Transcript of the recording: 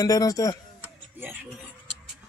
That understand? Yes, sir.